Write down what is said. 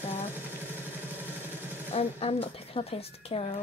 And I'm not picking up insta-kill.